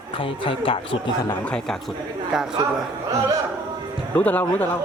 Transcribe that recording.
ใครกากสุดในสนามใครกากสุด กากสุดเลย รู้แต่เรารู้แต่เรา